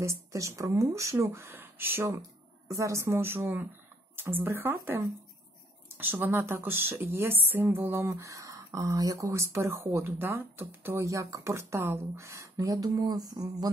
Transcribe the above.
Десь теж про мушлю, що зараз можу збрехати, що вона також є символом якогось переходу, да? Тобто як порталу. Ну, я думаю, вона.